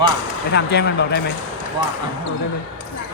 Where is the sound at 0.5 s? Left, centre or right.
Left.